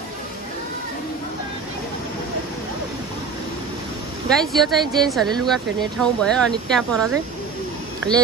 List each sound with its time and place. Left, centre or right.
4.4 s speech: centre